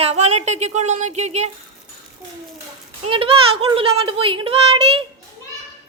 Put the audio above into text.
വള ഇട്ടോക്കി കൊള്ളു നോക്കി നോക്കിയേ. ഇങ്ങോട്ട് വാ, കൊള്ളൂല, അങ്ങോട്ട് പോയി. ഇങ്ങോട്ട് വാടി.